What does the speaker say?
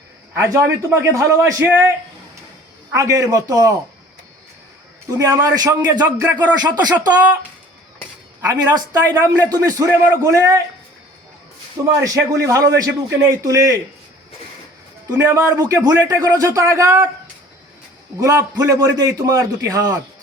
আজও আমি তোমাকে ভালোবাসি আগের মতো। তুমি আমার সঙ্গে ঝগড়া করো শত শত, আমি রাস্তায় নামলে তুমি ছুঁড়ে মারো গুলি, তোমার সেগুলি ভালোবেসে বুকে নেই তুলে। তুমি আমার বুকে বুলেটে করেছো তো আঘাত, গোলাপ ফুলে ভরে দেই তোমার দুটি হাত।